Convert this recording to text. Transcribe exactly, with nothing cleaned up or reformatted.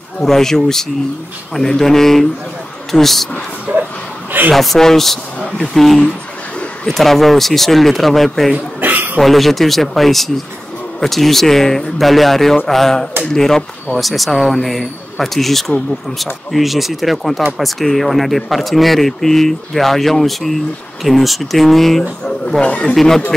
Courageux aussi, on est donné tous la force et puis le travail aussi, seul le travail paye. Bon, l'objectif, c'est pas ici. L'objectif, c'est d'aller à, à l'Europe. Bon, c'est ça, on est parti jusqu'au bout comme ça. Oui, je suis très content parce qu'on a des partenaires et puis des agents aussi qui nous soutiennent. Bon, et puis notre